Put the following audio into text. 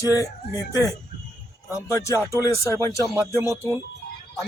चे नेते रामदासजी आठवले साहेबांच्या माध्यमातून.